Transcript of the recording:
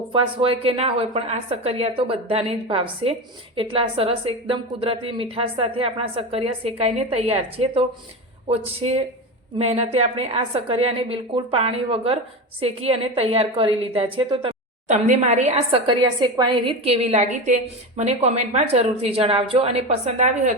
ઉપવાસ હોય કે ના હોય, પણ આ સક્કરિયા તો બધાને જ ભાવશે. એટલા સરસ, એકદમ કુદરતી મીઠાશ સાથે આપણા સક્કરિયા શેકાઈને તૈયાર છે. તો ઓછી મહેનતે આપણે આ સક્કરિયાને બિલકુલ પાણી વગર શેકી અને તૈયાર કરી લીધા છે. તો તમને મારી આ સક્કરિયા શેકવાની રીત કેવી લાગી તે મને કોમેન્ટમાં જરૂરથી જણાવજો અને પસંદ આવી હોય.